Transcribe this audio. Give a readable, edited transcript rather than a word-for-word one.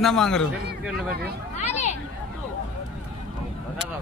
कितना मांग रहे हो?